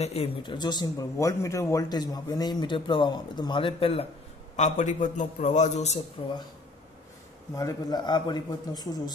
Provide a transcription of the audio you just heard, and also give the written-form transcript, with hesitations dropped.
એ metre. જો simple, volt metre voltage માપે અને એ મીટર પ્રવાહ માપે. તો મારે પહેલાં આ પરિપથનો પ્રવાહ જોશે. પ્રવાહ મારે પહેલાં આ પરિપથનો શું જોશે?